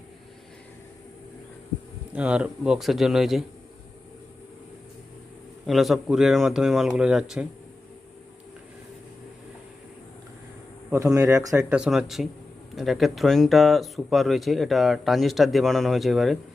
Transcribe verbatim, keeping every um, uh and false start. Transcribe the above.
আর বক্সের জন্য এই যে এগুলো সব কুরিয়ারের মাধ্যমে মালগুলো যাচ্ছে। প্রথমে র্যাক সাইডটা শোনাচ্ছি। র্যাকের থ্রোয়িংটা সুপার রয়েছে, এটা ট্রানজিস্টার দিয়ে বানানো হয়েছে এবারে।